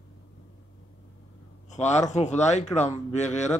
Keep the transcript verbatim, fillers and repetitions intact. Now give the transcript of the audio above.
خوار خو خدای کړم، بې غیرت.